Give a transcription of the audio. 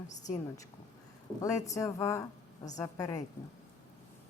Стіночку. Лицьова за передню.